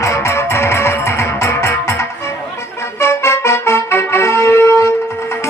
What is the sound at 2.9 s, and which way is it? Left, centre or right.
Music, left.